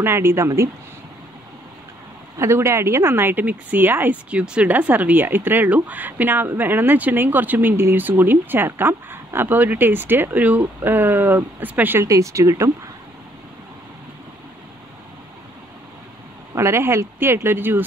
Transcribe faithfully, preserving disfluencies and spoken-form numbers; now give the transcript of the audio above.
Add ചെയ്താൽ മതി. അതുകൂടി ആഡ് ചെയ്യുക, നന്നായിട്ട് മിക്സ് ചെയ്യുക, ഐസ് ക്യൂബ്സ് ഇടുക, സെർവ് ചെയ്യുക, ഇത്രയേ ഉള്ളൂ. പിന്നെ വേണമെന്ന് വെച്ചിട്ടുണ്ടെങ്കിൽ കുറച്ച് മിൻറ്റ് ലീവ്സും കൂടിയും ചേർക്കാം. അപ്പോൾ ഒരു ടേസ്റ്റ്, ഒരു സ്പെഷ്യൽ ടേസ്റ്റ് കിട്ടും. വളരെ ഹെൽത്തി ആയിട്ടുള്ളൊരു ജ്യൂസ്.